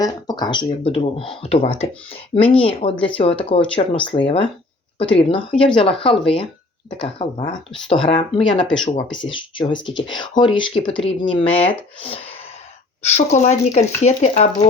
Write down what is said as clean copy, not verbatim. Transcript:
Покажу, як буду готувати. Мені от для цього такого чорнослива потрібно, я взяла халви, така халва, тут 100 грам, ну я напишу в описі, чого скільки. Горішки потрібні, мед, шоколадні конфети або